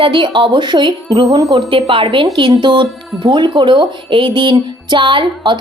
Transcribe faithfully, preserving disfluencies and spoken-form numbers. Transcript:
ইত্যাদি অবশ্যই গ্রহণ করতে পারবেন, কিন্তু ভুল করেও এই দিন চাল।